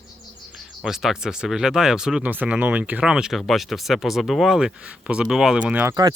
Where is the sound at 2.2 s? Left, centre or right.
Right.